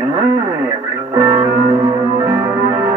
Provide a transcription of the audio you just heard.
(no speech)